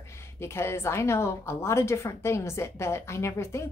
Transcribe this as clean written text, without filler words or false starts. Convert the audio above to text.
because I know a lot of different things that I never think